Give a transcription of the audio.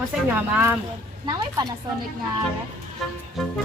Sa inyo, ma'am. Naa moy Panasonic nga ref.